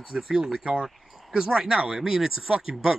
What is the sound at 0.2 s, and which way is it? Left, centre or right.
Speech, right.